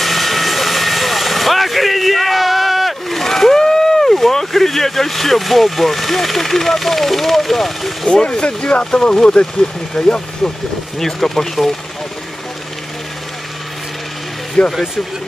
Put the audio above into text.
Охренеть! Охренеть, вообще бомба! 79-го года! 79-го года техника, я в шоке. Низко пошел. Я хочу.